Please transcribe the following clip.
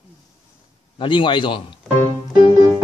那另外一种。